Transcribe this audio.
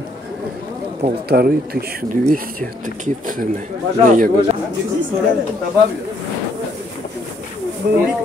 1500, 1200. Такие цены на ягоды.